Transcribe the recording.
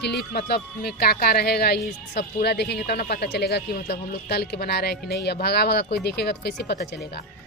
Clip मतलब में का का रहेगा ये सब पूरा देखेंगे तब ना पता चलेगा कि मतलब हम लोग तल के बना रहे हैं कि नहीं, या भगा भगा कोई देखेगा तो कैसे पता चलेगा।